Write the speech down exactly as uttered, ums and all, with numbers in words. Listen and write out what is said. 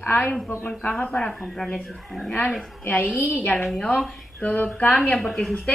Hay un poco en caja para comprarle sus pañales. Y ahí ya lo vio, todo cambia, porque si usted